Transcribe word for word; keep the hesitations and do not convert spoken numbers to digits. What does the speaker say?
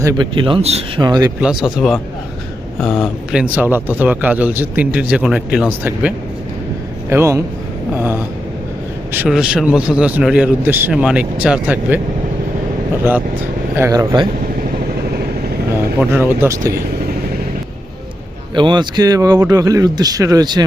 থাকবে একটি launch সোনাদ্বীপ plus অথবা প্রিন্স আওলাদ অথবা কাজল, যে তিনটির যে কোনো একটি লঞ্চ থাকবে। এবং সুরেশ্বর মধুসূদনগঞ্জ নড়িয়ার উদ্দেশ্যে মানিক চার থাকবে রাত এগারোটায় পনেরো নম্বর দশ থেকে। এবং আজকে বাঘা পটুয়াখালীর উদ্দেশ্যে রয়েছে।